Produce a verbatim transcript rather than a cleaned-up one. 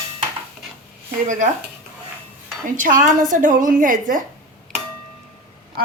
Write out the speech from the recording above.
हे बघा, आणि छान असं ढवळून घ्यायचं.